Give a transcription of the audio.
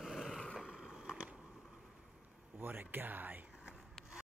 What a guy.